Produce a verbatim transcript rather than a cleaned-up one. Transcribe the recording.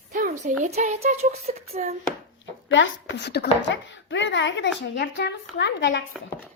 Tamam sen yeter yeter, çok sıktın. Biraz pufuduk olacak. Burada arkadaşlar yapacağımız slime galaksi.